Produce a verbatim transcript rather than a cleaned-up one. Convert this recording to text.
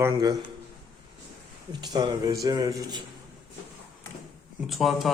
Ranga. İki tane W C mevcut. Mutfağı.